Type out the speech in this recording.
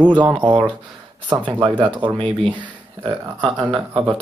Groudon or something like that, or maybe another.